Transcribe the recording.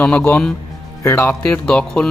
জনগণ রাতের দখল।